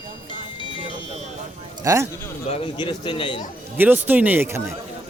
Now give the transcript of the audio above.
হ্যাঁ, গৃহস্থই নেই এখানে।